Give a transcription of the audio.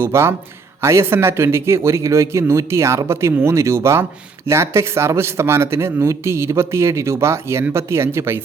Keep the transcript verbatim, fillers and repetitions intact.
രൂപ. I S N R ട്വൻറ്റിക്ക് ഒരു കിലോയ്ക്ക് നൂറ്റി അറുപത്തി മൂന്ന് രൂപ. ലാറ്റക്സ് അറുപത് ശതമാനത്തിന് നൂറ്റി ഇരുപത്തിയേഴ് രൂപ എൺപത്തി അഞ്ച് പൈസ.